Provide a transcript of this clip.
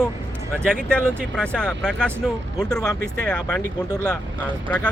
జగిత్యాల నుంచి ప్రకాష్ను గుంటూరు పంపిస్తే ఆ బండి గుంటూరులో ప్రకాష్.